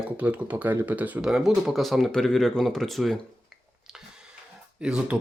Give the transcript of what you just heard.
Яку плитку поки я ліпити сюди не буду, поки сам не перевірю, як воно працює. І зато.